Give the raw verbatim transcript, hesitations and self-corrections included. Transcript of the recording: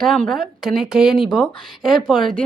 আমরা এখানে খেয়ে নিব। এরপরের দিন।